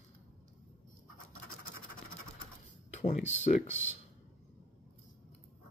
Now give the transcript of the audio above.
26.